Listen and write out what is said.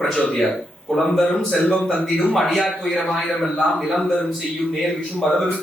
பிரச்சோதயாத். குலம் தரும் செல்வம் தந்திடும் அடியார் துயரமாயிரம் எல்லாம் நிலம் தரும் செய்யும் நேர் விஷும்.